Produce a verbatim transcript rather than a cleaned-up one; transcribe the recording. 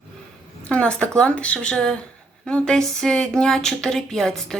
У нас так ландиш вже, ну, десь дня чотири-п'ять стоїть.